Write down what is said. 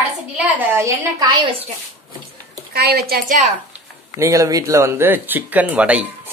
வடை சட்டியில அதை எண்ணெய் காய வச்சிட்டேன். காய வச்சாச்சா? நீங்களும் வீட்டில் வந்து சிக்கன் வடை.